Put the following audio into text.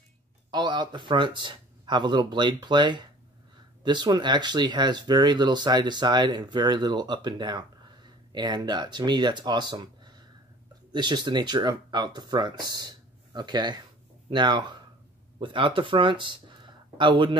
All out the fronts have a little blade play. This one actually has very little side to side and very little up and down. And to me, that's awesome. It's just the nature of out the fronts. Okay. Now, without the fronts, I would